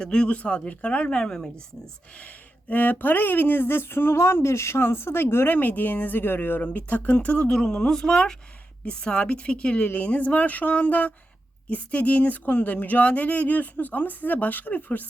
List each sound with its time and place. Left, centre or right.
0.0 s speech: centre
2.1 s speech: left